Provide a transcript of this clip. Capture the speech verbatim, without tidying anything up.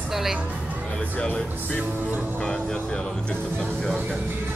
Oli. Eli siellä oli V I P-nurkka ja siellä oli sitten tämmöisiä oikein.